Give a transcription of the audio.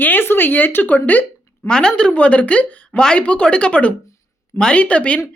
இயேசுவை ஏற்றுக்கொண்டு மனம் திரும்புவதற்கு வாய்ப்பு கொடுக்கப்படும். மரித்த பின்.